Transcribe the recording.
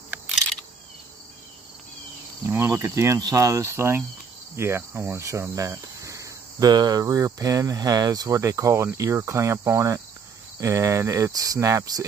You want to look at the inside of this thing? Yeah, I want to show them that. The rear pin has what they call an ear clamp on it, and it snaps